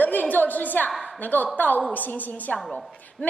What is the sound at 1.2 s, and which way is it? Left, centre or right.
A woman's voice, left.